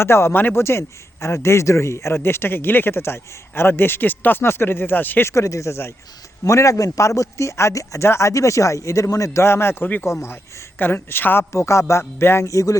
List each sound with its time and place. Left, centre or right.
0.0 s a man's voice: left
5.3 s a man's voice: left
9.4 s a man's voice: left
11.5 s a man's voice: left
12.5 s a man's voice: left